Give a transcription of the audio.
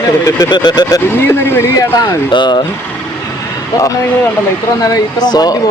പിന്നീന്നൊരു വെളി കേട്ടാ മതി. ഇപ്പൊ തന്നെ നിങ്ങൾ കണ്ടല്ലോ, ഇത്ര നേരം ഇത്ര വണ്ടി.